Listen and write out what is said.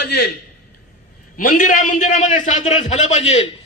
पाहिजे, मंदिरामध्ये साजरं झालं पाहिजे.